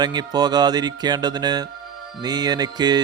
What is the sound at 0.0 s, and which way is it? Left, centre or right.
Speech, centre.